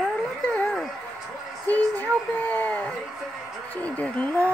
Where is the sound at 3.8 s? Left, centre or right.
Centre.